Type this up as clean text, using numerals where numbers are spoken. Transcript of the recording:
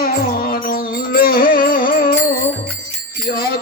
আনন্দ।